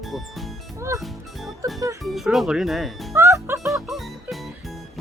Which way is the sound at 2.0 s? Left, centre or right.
Centre.